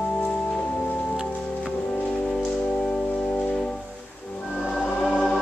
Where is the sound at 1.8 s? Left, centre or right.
Left.